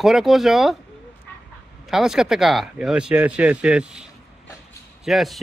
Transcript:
コーラ工場楽しかったか。よしよしよしよし。じゃあ。